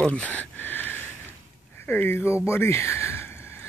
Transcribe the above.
There you go, buddy.